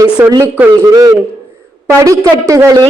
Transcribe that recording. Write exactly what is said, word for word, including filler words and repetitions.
சொல்லிக் கொள்கிறேன். படிக்கட்டுகளில்.